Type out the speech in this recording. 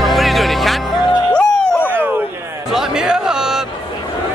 What are you doing, you can? Woo! So I'm here.